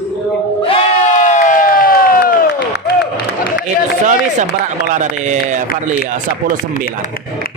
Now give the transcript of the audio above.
Itu servis berat bola dari Fadli, 10-9.